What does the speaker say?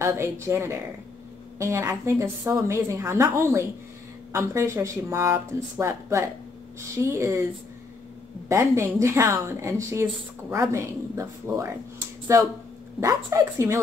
Of a janitor. And I think it's so amazing how not only, I'm pretty sure she mopped and swept, but she is bending down and she is scrubbing the floor. So that takes humility.